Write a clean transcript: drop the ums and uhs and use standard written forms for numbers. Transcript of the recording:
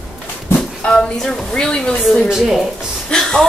These are really, really, really, really cool. Oh.